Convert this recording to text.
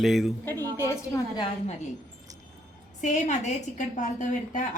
లేదు. కానీ ఈ టేస్ట్ మాకు రాదు మళ్ళీ. సేమ్ అదే చిక్కటి పాలతో పెడతా.